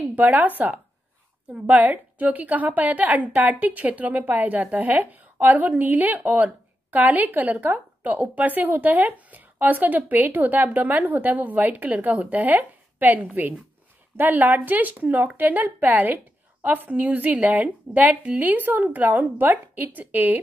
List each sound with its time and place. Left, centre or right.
0.1 s speech: right